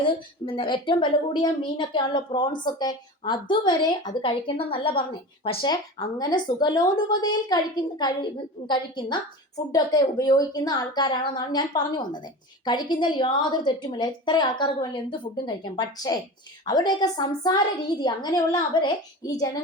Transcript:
പിന്നെ ഏറ്റവും വില കൂടിയ മീനൊക്കെയാണല്ലോ പ്രോൺസൊക്കെ, അതുവരെ അത് കഴിക്കേണ്ടെന്നല്ല പറഞ്ഞേ. പക്ഷേ അങ്ങനെ സുഖലോലുപതയിൽ കഴിക്കുന്ന ഫുഡൊക്കെ ഉപയോഗിക്കുന്ന ആൾക്കാരാണെന്നാണ് ഞാൻ പറഞ്ഞു വന്നത്. കഴിക്കുന്നതിൽ യാതൊരു തെറ്റുമില്ല, എത്ര ആൾക്കാർക്ക് വേണമെങ്കിലും എന്ത് ഫുഡും കഴിക്കാം. പക്ഷേ അവരുടെയൊക്കെ സംസാര രീതി അങ്ങനെയുള്ള അവരെ ഈ ജനങ്ങൾ.